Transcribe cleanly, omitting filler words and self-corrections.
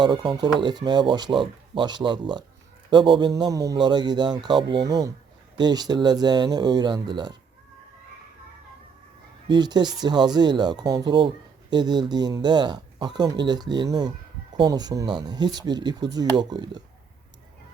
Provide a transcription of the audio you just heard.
Kontrol etmeye başladılar ve bobinden mumlara giden kablonun değiştirileceğini öğrendiler. Bir test cihazı ile kontrol edildiğinde akım iletkenliği konusundan hiçbir ipucu yok idi.